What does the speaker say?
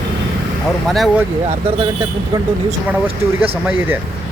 ಅವ್ರ ಮನೆಗೆ ಹೋಗಿ ಅರ್ಧ ಅರ್ಧ ಗಂಟೆ ಕುಂತ್ಕೊಂಡು ನ್ಯೂಸ್ ಮಾಡುವಷ್ಟು ಇವರಿಗೆ ಸಮಯ ಇದೆ.